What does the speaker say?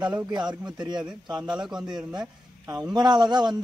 அளவுக்கு யாருக்குமே தெரியாது. ஸோ அந்த அளவுக்கு வந்து இருந்தேன். உங்களால தான் வந்து.